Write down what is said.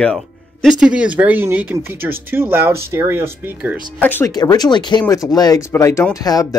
Go. This TV is very unique and features two loud stereo speakers. Actually, originally came with legs, but I don't have them.